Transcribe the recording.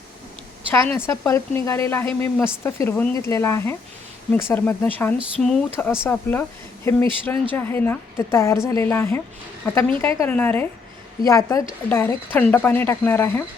छान असा पल्प निघालेला आहे. मी मस्त फिरवून घेतलेला आहे मिक्सरमधनं. छान स्मूथ असं आपलं हे मिश्रण जे आहे ना ते तयार झालेलं आहे. आता मी काय करणार आहे, यातच डायरेक्ट थंड पाणी टाकणार आहे.